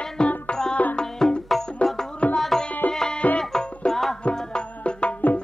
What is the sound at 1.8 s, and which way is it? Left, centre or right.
Music, left.